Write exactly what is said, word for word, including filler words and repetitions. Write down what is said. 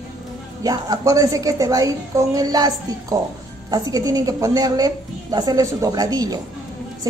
Ya, acuérdense que este va a ir con elástico, así que tienen que ponerle, hacerle su dobladillo.